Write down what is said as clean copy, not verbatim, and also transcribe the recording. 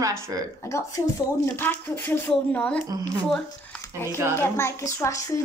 Rashford. I got Phil Foden, a pack with Phil Foden on it before. I can And you got him. get Marcus Rashford.